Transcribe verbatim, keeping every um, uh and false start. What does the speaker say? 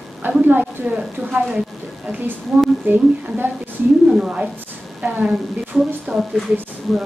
I would like to, to highlight at least one thing, and that is human rights. Um, before we started this work,